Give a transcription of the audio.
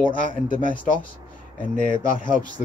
Water and Domestos, and that helps the